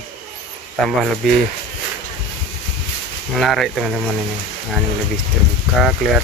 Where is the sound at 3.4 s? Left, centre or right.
Centre.